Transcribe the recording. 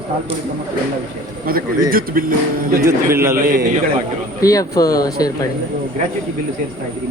ಮತ್ತೆ ವಿದ್ಯುತ್ ಬಿಲ್. ವಿದ್ಯುತ್ ಬಿಲ್ಲಲ್ಲಿ. PF ಸೇರ್ಪಡೆ. ಗ್ರಾಚ್ಯುಟಿ ಬಿಲ್ ಸೇರಿಸ್ತಾ ಇದ್ರಿ.